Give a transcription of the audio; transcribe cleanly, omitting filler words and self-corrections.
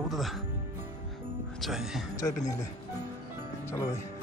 चाय चाय पीने के लिए। चलो भाई।